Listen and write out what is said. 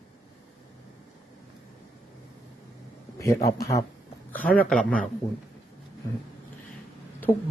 Page of Cup เขาจะกลับมาหาคุณ ทุก